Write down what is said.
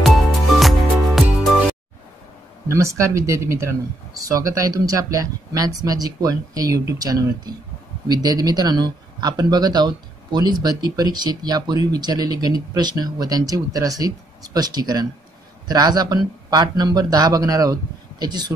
नमस्कार विद्यार्थी मित्रांनो, स्वागत आहे तुमच्या आपल्या maths magic world या यूट्यूब चॅनलवरती. विद्यार्थी मित्रांनो, आपण बघत आहोत पोलीस भरती परीक्षेत यापूर्वी विचारलेले गणित प्रश्न व त्यांचे उत्तरासहित स्पष्टीकरण. तर आज आपण पाठ नंबर 10 बघणार आहोत. त्याची.